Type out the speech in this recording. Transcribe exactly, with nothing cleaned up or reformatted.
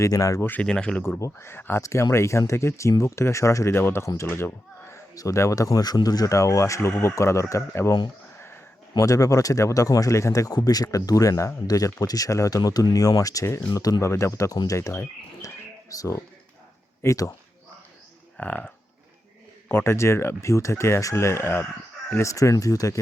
যেদিন আসবো সেদিন আসলে ঘুরবো। আজকে আমরা এইখান থেকে চিম্বুক থেকে সরাসরি দেবতাখুম চলে যাব। সো দেবতাখুমের সৌন্দর্যটাও আসলে উপভোগ করা দরকার। এবং মজার ব্যাপার হচ্ছে দেবতাখুম আসলে এখান থেকে খুব বেশি একটা দূরে না। দু হাজার পঁচিশ সালে হয়তো নতুন নিয়ম আসছে, নতুনভাবে দেবতাখুম যাইতে হয়। সো এই তো কটেজের ভিউ থেকে আসলে রেস্টুরেন্ট ভিউ থেকে।